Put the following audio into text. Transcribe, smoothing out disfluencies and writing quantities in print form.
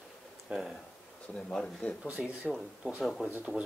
その辺もあるんで。どうせいいですよ。どうせこれずっと。